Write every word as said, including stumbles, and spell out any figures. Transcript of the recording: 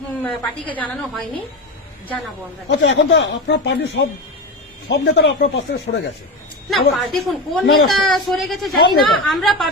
পার্টিকে জানানো হয়নি, জানাবো আমরা। আচ্ছা, এখন তো আপনার পার্টির সব সব নেতারা আপনার পাশ থেকে সরে গেছে। না, পা- দেখুন, কোন না, না, নেতা সরে গেছে জানি না, আমরা।